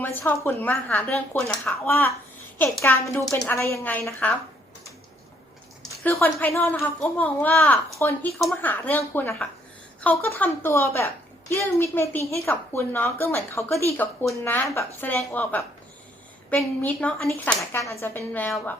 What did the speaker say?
มาชอบคุณมาหาเรื่องคุณนะคะว่าเหตุการณ์มันดูเป็นอะไรยังไงนะคะ คือคนภายนอกนะคะก็มองว่าคนที่เขามาหาเรื่องคุณนะคะเขาก็ทำตัวแบบยื่นมิตรไมตรีให้กับคุณเนาะก็เหมือนเขาก็ดีกับคุณนะ แบบแสดงออกแบบ เป็นมิตรเนาะอันนี้สถานการณ์อาจจะเป็นแนวแบบ